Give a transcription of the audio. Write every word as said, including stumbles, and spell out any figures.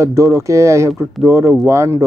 Door. Okay, I have to door one door.